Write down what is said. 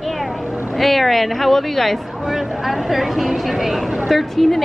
Erin. Erin, how old are you guys? I'm 13, she's 8. 13 and